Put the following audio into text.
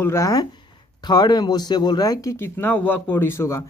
बोल रहा है थर्ड में मुझसे बोल रहा है कि कितना वर्क प्रोड्यूस होगा।